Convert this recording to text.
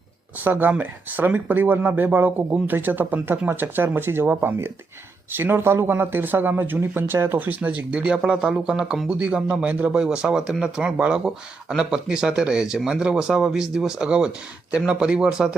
ગામે શ્રમિક પરિવારના બે બાળકો ગુમ થઈ જતા પંથકમાં ચકચાર મચી જવા પામી હતી. શિનોર તાલુકાના તેરસા ગામે જૂની પંચાયત ઓફિસ નજીક દેડિયાપાડા તાલુકાના કંબુદી ગામના મહેન્દ્રભાઈ વસાવા તેમના ત્રણ બાળકો અને પત્ની સાથે રહે છે. મહેન્દ્ર વસાવા 20 દિવસ અગાઉ જ તેમના પરિવાર સાથે.